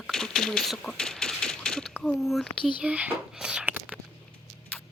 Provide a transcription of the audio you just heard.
Тут високо. Тут колонки є.